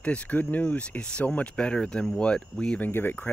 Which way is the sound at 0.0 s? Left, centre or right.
Left.